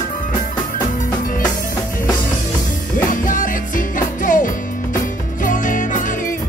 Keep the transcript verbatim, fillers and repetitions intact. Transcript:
E accarezzi il gatto con le mani.